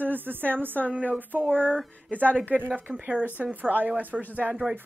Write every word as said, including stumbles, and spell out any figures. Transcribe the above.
The Samsung Note four. Is that a good enough comparison for iOS versus Android?